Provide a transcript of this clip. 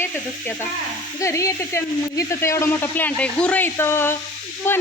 येतातच की आता घरी येते त्या. इथं तर एवढं मोठं प्लांट आहे, गुरं इथं पण.